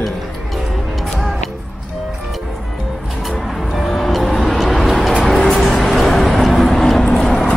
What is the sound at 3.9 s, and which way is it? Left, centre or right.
Vehicle, centre.